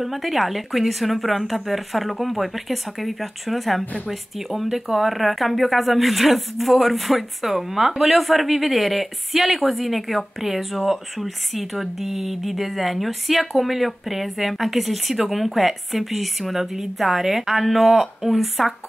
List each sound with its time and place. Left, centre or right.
0.0 s speech: centre
3.8 s a woman's voice: left
4.1 s speech: centre